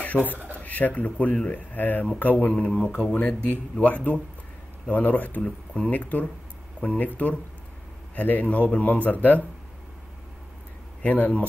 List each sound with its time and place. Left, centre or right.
0.1 s speech: centre
0.7 s speech: left
2.5 s speech: left
11.1 s speech: left